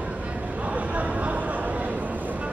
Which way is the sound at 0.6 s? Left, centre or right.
Right.